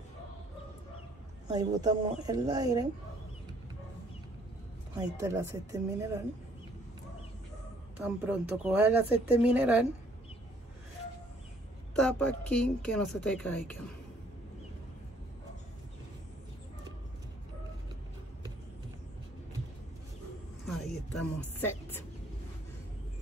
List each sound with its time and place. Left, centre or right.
1.5 s a woman's voice: centre
4.9 s a woman's voice: centre
8.0 s speech: centre
11.9 s speech: centre
20.6 s speech: centre